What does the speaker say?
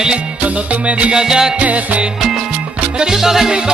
Feliz cuando tú me digas ya que sí. Cachito de mi.